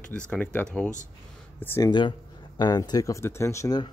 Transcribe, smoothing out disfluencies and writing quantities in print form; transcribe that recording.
To disconnect that hose, it's in there, and take off the tensioner.